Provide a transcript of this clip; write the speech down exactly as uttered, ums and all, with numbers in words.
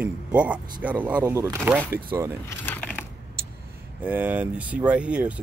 Box got a lot of little graphics on it. And you see right here, it's a